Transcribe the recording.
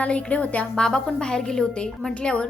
इकडे होत्या, बाबा पण बाहेर गेले होते. म्हटल्यावर.